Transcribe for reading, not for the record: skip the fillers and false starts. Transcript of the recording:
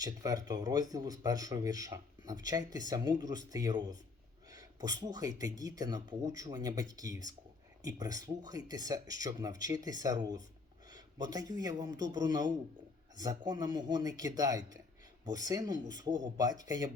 4 розділу з першого вірша. Навчайтеся мудрости й розуму. Послухайте, діти, на поучування батьківського, і прислухайтеся, щоб навчитися розуму. Бо даю я вам добру науку, закона мого не кидайте, бо сином у свого батька я.